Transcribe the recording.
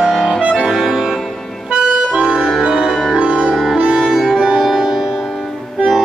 (no speech)